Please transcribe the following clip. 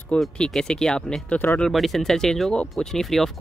इसको ठीक कैसे किया आपने। तो throttle body sensor change होगा, कुछ नहीं, फ्री ऑफ।